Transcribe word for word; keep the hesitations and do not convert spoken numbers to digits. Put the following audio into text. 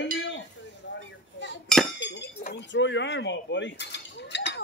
Windmill? Don't, don't throw your arm out, buddy.